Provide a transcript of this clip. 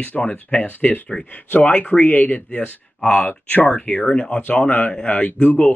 On its past history. So I created this chart here, and it's on a Google